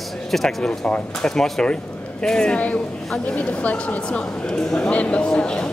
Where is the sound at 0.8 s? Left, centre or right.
Centre.